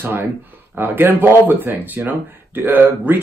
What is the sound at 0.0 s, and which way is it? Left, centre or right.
Speech, right.